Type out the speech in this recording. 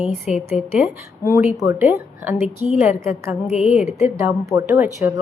நெய் சேர்த்துட்டு மூடி போட்டு அந்த கீழே இருக்க கங்கையை எடுத்து டம் போட்டு வச்சிடுறோம்.